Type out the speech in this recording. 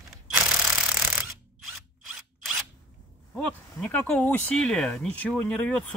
Вот, никакого усилия, ничего не рвется.